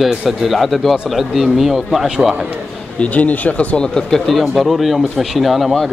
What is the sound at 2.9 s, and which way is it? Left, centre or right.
Speech, left.